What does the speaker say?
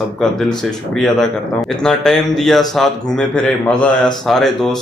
सबका दिल से शुक्रिया अदा करता हूँ, इतना टाइम दिया, साथ घूमे फिरे, मज़ा आया सारे दोस्त।